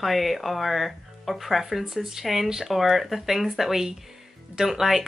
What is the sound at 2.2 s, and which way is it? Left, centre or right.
Speech, centre.